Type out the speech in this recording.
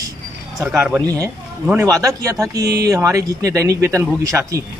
सरकार बनी है, उन्होंने वादा किया था कि हमारे जितने दैनिक वेतन भोगी साथी हैं।